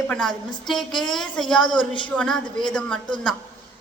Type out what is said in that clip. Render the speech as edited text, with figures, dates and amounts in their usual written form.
பண்ணாது. மிஸ்டேக்கே செய்யாத ஒரு விஷயம்னா அது வேதம் மட்டும்தான்.